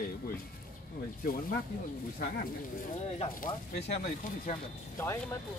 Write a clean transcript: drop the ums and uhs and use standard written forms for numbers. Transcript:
Buổi chiều ăn mát nhưng mà buổi sáng hẳn. Giảng quá. Cái xem này không thể xem được. Chói mắt.